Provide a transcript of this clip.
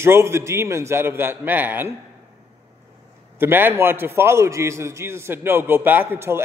Drove the demons out of that man. The man wanted to follow Jesus. Jesus said, no, go back and tell